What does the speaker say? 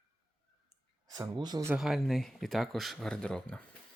Санвузол загальний і також гардеробна.